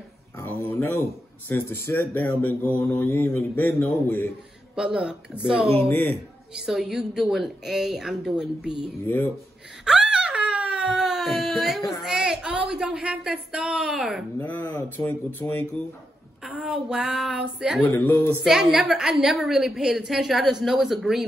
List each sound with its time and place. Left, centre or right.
1.5 s speech: left
4.7 s a woman's voice: centre
5.9 s speech: left
6.5 s a woman's voice: centre
9.0 s speech: left
9.8 s speech: centre
14.4 s speech: left
16.5 s a woman's voice: centre